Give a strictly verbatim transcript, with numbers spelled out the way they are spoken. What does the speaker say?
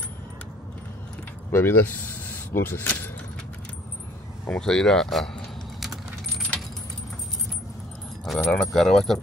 Bebidas dulces. Vamos a ir a, a, a agarrar una carrera. Va a estar.